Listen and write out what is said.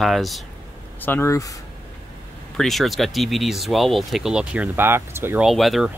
Has sunroof. Pretty sure it's got DVDs as well. We'll take a look here in the back. It's got your all-weather